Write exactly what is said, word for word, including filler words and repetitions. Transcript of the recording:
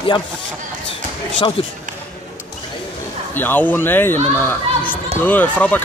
Jafnt sáttur? Já og nei, ég meina, þú veist, jú, frábær.